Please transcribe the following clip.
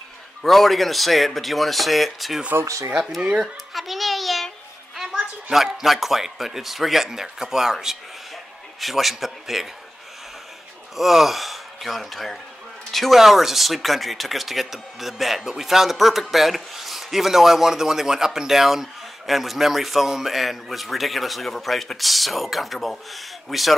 We're already going to say it, but do you want to say it to folks? Say Happy New Year? Happy New Year. And I'm watching Not quite, but we're getting there. A couple hours. She's watching Peppa Pig. Oh, God, I'm tired. 2 hours of Sleep Country it took us to get the bed, but we found the perfect bed, even though I wanted the one that went up and down and was memory foam and was ridiculously overpriced, but so comfortable. We settled.